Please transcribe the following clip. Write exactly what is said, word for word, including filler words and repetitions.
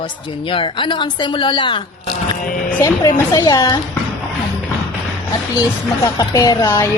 Junior Ano ang say mo, Lola? Siyempre, masaya. At least magkakapera.